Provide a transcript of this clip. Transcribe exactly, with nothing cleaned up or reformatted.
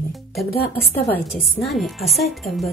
Тогда оставайтесь с нами, а сайт эф бэ.